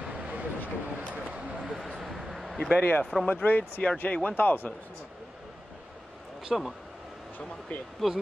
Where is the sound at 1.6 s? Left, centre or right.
Centre.